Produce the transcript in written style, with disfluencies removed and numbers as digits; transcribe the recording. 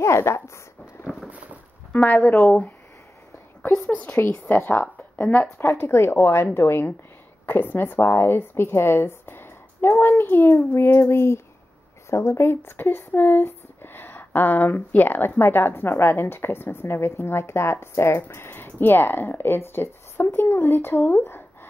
Yeah, that's my little Christmas tree setup, and that's practically all I'm doing Christmas wise because no one here really celebrates Christmas. Yeah, like my dad's not right into Christmas and everything like that, so yeah, it's just something little.